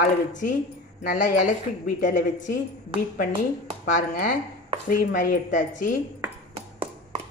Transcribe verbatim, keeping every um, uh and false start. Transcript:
பால் வச்சு நல்லா எலக்ட்ரிக் பீட்டரில் வச்சு பீட் பண்ணி பாருங்கள், க்ரீம் மாதிரி எடுத்தாச்சு.